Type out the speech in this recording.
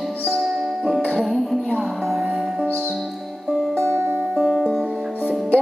And clean your ears. Forget.